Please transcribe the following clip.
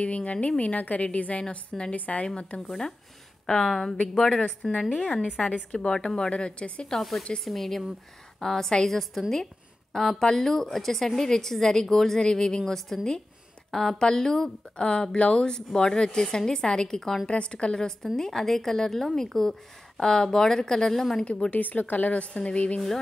Weaving అండి. Meenakari design వస్తుందండి. శారీ మొత్తం కూడా బిగ్ బార్డర్ వస్తుందండి. అన్ని శారీస్కి బాటమ్ బార్డర్ వచ్చేసి, టాప్ వచ్చేసి మీడియం సైజ్ వస్తుంది. పళ్ళు వచ్చేసండి rich zari gold zari weaving వస్తుంది. పళ్ళు బ్లౌజ్ బార్డర్ వచ్చేసండి శారీకి కాంట్రాస్ట్ కలర్ వస్తుంది. అదే కలర్లో మీకు బార్డర్ కలర్లో మనకి బుటీస్లో కలర్ వస్తుంది వీవింగ్లో.